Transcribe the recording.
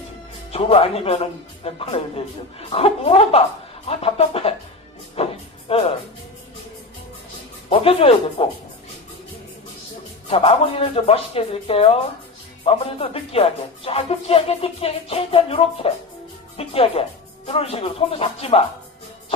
조루 아니면은 100번 해도 되죠. 그거 물어봐. 아, 답답해. 예. 먹여줘야 돼, 꼭. 자, 마무리를 좀 멋있게 해드릴게요. 마무리도 느끼하게. 쫙 느끼하게, 느끼하게, 최대한 요렇게. 느끼하게. 이런 식으로. 손도 잡지 마.